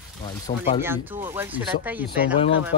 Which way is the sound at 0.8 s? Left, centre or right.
Centre.